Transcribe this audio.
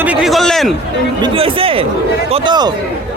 বিক্রি করলেন? বিক্রি হয়েছে কত?